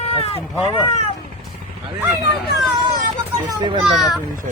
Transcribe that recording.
Ice cream খাওয়াবা? বুঝতেই পারলাম না তুমি।